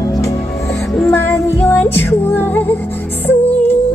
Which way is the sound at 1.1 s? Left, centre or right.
Left.